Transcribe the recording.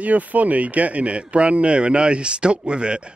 You're funny getting it brand new and now you're stuck with it.